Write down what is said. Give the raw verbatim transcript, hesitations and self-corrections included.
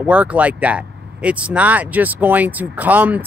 Work like that. It's not just going to come.